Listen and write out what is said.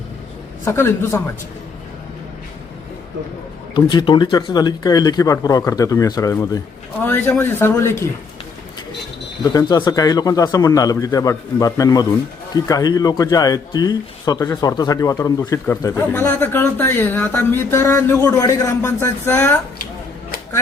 सकल हिंदू समाज. तुमची तोंडी चर्चा झाली की काही लेखी पाठपुरावा करताय तुम्ही या सगळ्यामध्ये? याच्यामध्ये सर्व लेखी. तर त्यांचं असं, काही लोकांचं असं म्हणणं आलं, म्हणजे त्या बातम्यांमधून की काही लोक जे आहेत ती स्वतःच्या स्वार्थासाठी वातावरण दूषित करतायत. मला आता कळत नाहीये. आता मी तर निगुडवाडी ग्रामपंचायतचा.